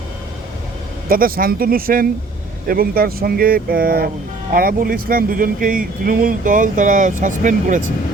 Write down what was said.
দাদা, শান্তনু সেন এবং তার সঙ্গে আরাবুল ইসলাম দুজনকেই তৃণমূল দল তারা সাসপেন্ড করেছে।